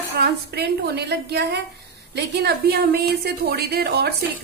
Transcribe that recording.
Transparent होने लग गया है, लेकिन अभी हमें इसे थोड़ी देर और सेकना।